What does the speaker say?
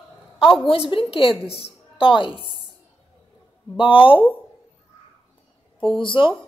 Alguns brinquedos, toys. Ball, puzzle.